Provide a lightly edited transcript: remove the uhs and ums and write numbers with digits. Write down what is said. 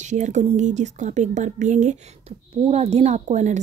Share करूंगी, जिसको आप एक बार पियेंगे तो पूरा दिन आपको एनर्जी।